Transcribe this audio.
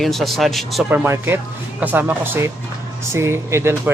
Ngayon sa Saj Supermarket. Kasama ko si Edelbert.